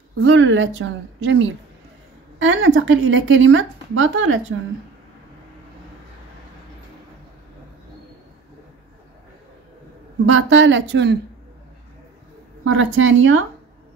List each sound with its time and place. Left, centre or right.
0.2 s speech: right
10.2 s speech: right
12.6 s speech: right